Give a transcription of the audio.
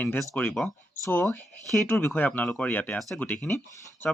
Invest কৰিব, চ' সেইটোৰ বিষয়ে আপোনালোকৰ ইয়াতে আছে গোটেইখিনি। চ'।